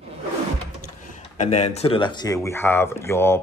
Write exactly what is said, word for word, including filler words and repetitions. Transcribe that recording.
And then to the left here, we have your